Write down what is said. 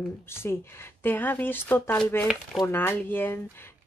Sí, te ha visto tal vez con alguien.